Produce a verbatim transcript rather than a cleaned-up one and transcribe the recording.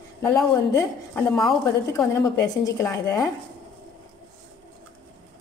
நல்லா வந்து அந்த மாவு பதத்துக்கு வந்து நம்ம பிசைஞ்சிக்கலாம் இதை.